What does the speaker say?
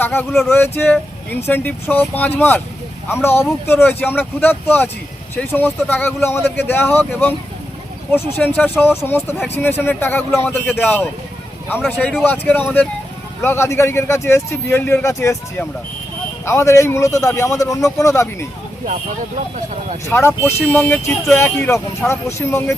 টাকাগুলো রয়েছে ইনসেন্টিভ সহ 5 মাস আমরা অভুক্ত রয়েছি, আমরা ক্ষুধার্ত আছি, সেই সমস্ত টাকাগুলো আমাদেরকে দেওয়া হোক এবং পশু সেন্সার সহ সমস্ত ভ্যাকসিনেশনের টাকাগুলো আমাদেরকে দেওয়া হোক। আমরা সেইরূপ আজকের আমাদের ব্লক আধিকারিকের কাছে এসেছি, বিএলডিওর কাছে এসেছি আমরা। আমাদের এই মূলত দাবি, আমাদের অন্য কোনো দাবি নেই। সারা পশ্চিমবঙ্গের চিত্র একই রকম, সারা পশ্চিমবঙ্গের।